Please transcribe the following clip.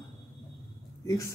X.